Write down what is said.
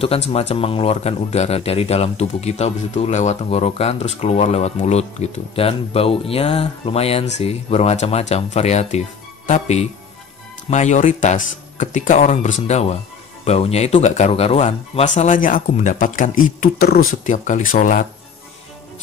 Itu kan semacam mengeluarkan udara dari dalam tubuh kita, habis itu lewat tenggorokan terus keluar lewat mulut gitu. Dan baunya lumayan sih, bermacam-macam, variatif. Tapi mayoritas ketika orang bersendawa, baunya itu nggak karu-karuan. Masalahnya aku mendapatkan itu terus setiap kali sholat.